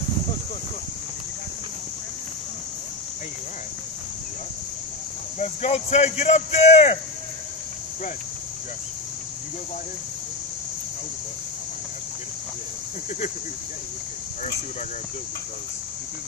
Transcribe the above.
Close, close, close. Hey, you all right? Let's go, Tay. Get up there. Fred. Yes. You go by here? No, but I might have to get it. Yeah. I gotta see what I gotta do because.